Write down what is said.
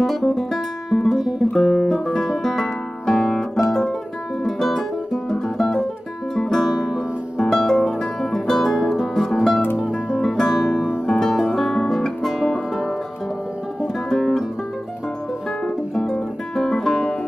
(no speech)